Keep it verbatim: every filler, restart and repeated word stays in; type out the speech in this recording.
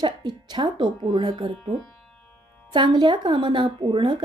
इच्छा तो पूर्ण करतो. चांगल्या कामना पूर्ण.